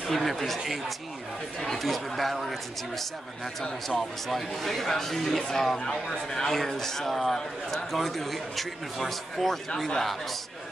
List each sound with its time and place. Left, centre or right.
0.1 s a man's voice: centre
1.6 s a man's voice: centre
4.3 s a man's voice: centre